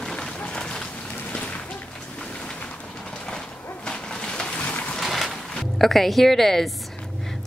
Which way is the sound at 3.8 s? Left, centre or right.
Centre.